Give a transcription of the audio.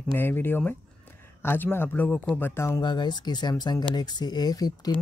नए वीडियो में। आज मैं आप लोगों को बताऊंगा गाइस कि सैमसंग गैलेक्सी A15।